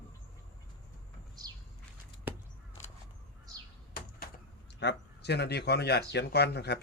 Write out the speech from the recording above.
ครับเซียนอาดีขออนุญาตเขียนก่อนนะครับ